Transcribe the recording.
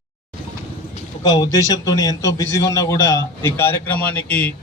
ఒక ఉద్దేశంతో ఎంతో బిజీగా ఉన్నా కూడా ఈ కార్యక్రమానికి.